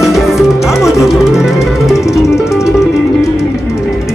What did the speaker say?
Amujuko.